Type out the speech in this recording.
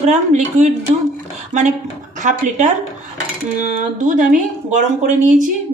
গ্রাম liquid দুধ, মানে half litre দুধ আমি গরম করে নিয়েছি।